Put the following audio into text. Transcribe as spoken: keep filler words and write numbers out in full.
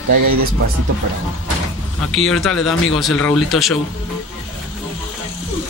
Caiga ahí despacito, pero... Aquí ahorita le da, amigos, el Raulito Show.